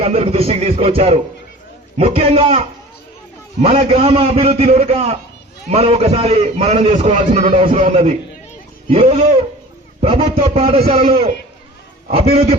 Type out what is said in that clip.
అందరికి దృష్టికి తీసుకొచ్చారు. ముఖ్యంగా మన గ్రామ అభివృద్ధిని కూడా మనం ఒకసారి మననం చేసుకోవాల్సినటువంటి అవసరం ఉన్నది. ఈరోజు ప్రభుత్వ పాఠశాలలో అభివృద్ధి.